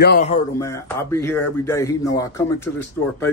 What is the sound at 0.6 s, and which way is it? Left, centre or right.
Speech, centre.